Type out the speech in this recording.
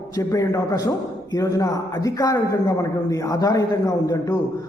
చెప్పేటువంటి అవకాశం ఈ రోజున అధికారయుతంగా మనకి ఉంది, ఆధారయుతంగా ఉంది అంటూ.